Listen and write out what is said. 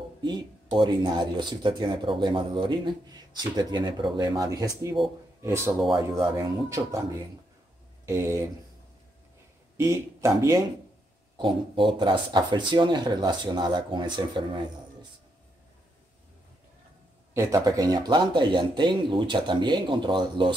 Y urinario. Si usted tiene problemas de orina, si usted tiene problemas digestivos, eso lo va a ayudar en mucho también. Y también con otras afecciones relacionadas con esas enfermedades. Esta pequeña planta, el llantén, lucha también contra los